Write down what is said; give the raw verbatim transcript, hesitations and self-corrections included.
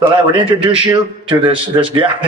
That I would introduce you to this, this guy.